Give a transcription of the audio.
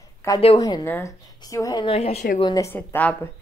Cadê o Renan? Se o Renan já chegou nessa etapa.